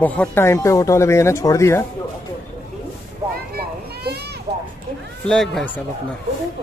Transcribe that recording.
बहुत टाइम पे ऑटो वाले भैया ने छोड़ दिया। फ्लैग भाई साहब अपना।